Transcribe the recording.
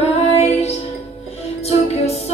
Right, took your